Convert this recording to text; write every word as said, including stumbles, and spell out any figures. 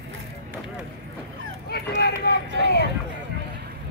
What you let him up for?